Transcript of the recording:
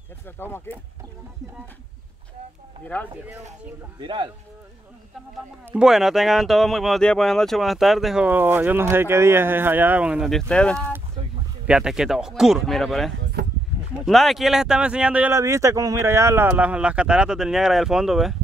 ¿Qué te tomo aquí? Viral, viral. Bueno, tengan todos muy buenos días, buenas noches, buenas tardes, o yo no sé qué día es allá, bueno, de ustedes. Fíjate que está oscuro, mira por ahí. No, aquí les estaba enseñando yo la vista, como mira allá las cataratas del Niágara del fondo, ¿ves?